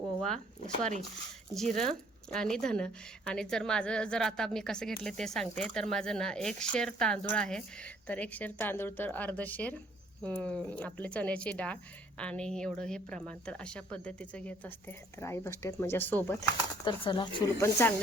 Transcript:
ओवा, सॉरी, जिरं आणि धनं. आणि जर माझं जर आता मी कसं घेतले ते सांगते. तर माझं ना एक शेर तांदूळ आहे, तर एक शेर तांदूळ तर अर्ध शेर आपले चण्याची डाळ आणि एवढं हे प्रमाण. तर अशा पद्धतीचं घेत असते. तर आई बसतेत माझ्यासोबत. तर चला, चूल पण चांगली.